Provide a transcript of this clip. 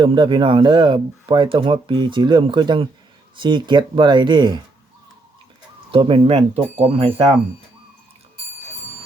มเด้อพี่น้องเด้อปล่อยแตะหัวปีสิเริ่มคือจังซีเก็ตบ่ได้เด้ ตัวแม่นๆตัวกลมให้ซ้ำ